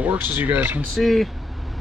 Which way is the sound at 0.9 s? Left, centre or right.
Centre.